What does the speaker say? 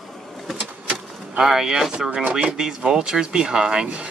Alright, yeah, so we're gonna leave these vultures behind.